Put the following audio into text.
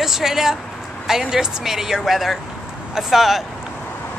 Australia, I underestimated your weather. I thought